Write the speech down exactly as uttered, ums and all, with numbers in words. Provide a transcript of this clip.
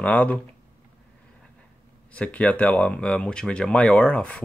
Esse aqui é a tela multimídia maior, a full.